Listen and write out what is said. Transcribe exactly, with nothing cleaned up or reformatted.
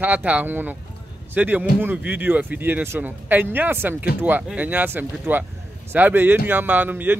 Taataa ho no, sɛdeɛ muhu no video afidie no so no, ɛnyɛ asɛm ketewa, ɛnyɛ asɛm ketewa. Saa bɛ yɛn nua mmaa nom yɛn.